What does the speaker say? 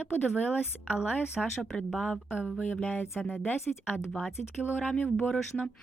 Я подивилась, але Саша придбав, виявляється, не 10, а 20 кілограмів борошна.